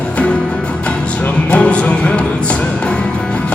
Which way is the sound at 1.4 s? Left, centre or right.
Left.